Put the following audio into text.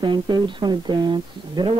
Think. They just want to dance. They don't.